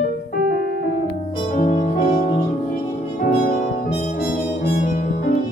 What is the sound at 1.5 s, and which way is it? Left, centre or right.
Music, left.